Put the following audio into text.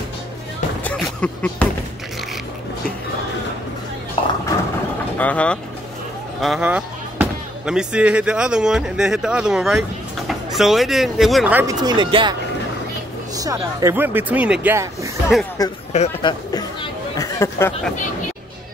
Uh-huh. Uh-huh. Let me see it hit the other one and then hit the other one, right? So it didn't, it went right between the gap. Shut up. It went between the gap.